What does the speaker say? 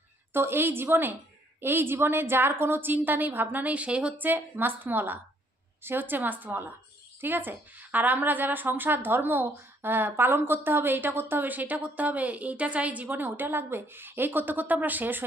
তো এই জীবনে যার কোনো চিন্তা নেই, ভাবনা নেই, সে হচ্ছে মাস্তমলা, সে হচ্ছে মাস্তমলা, ঠিক আছে? আর আমরা যারা সংসার ধর্ম পালন করতে হবে, এইটা করতে হবে, সেইটা করতে হবে, এইটা চাই জীবনে, ওইটা লাগবে, এই করতে করতে আমরা শেষ হয়ে।